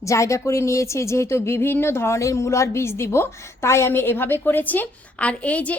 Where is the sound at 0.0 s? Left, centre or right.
Left.